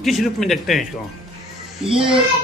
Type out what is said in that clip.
किस रूप में देखते हैं इसको? ये।